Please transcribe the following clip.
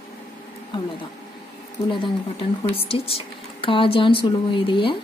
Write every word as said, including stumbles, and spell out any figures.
அவ்வளோதான். இவ்வளோதாங்க button whole stitch. காஜான்னு சொல்லுவோம் இதைய.